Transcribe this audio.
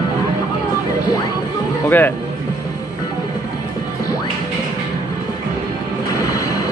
オッケー。